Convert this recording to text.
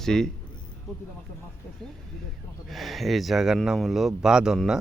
এই জায়গার নাম হলো বাদন না?